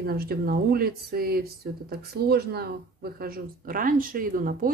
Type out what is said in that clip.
Ждем на улице, все это так сложно. Выхожу раньше, иду на почту.